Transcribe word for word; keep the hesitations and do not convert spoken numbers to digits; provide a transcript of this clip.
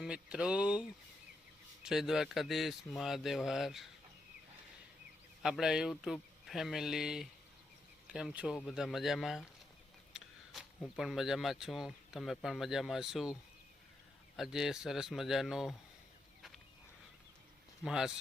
મિત્રો, જય દ્વારકાધીશ, મહાદેવ હર. આપણા યુટ્યુબ ફેમિલી, કેમ છો બધા મજામાં? હું પણ મજામાં છું, તમે પણ મજામાં છો. આજે સરસ મજાનો મહા.